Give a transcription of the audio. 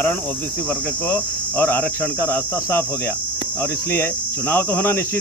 कारण ओबीसी वर्ग को और आरक्षण का रास्ता साफ हो गया और इसलिए चुनाव तो होना निश्चित।